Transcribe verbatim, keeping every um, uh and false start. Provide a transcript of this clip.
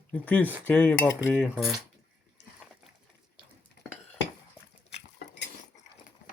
Які з Києва приїхали.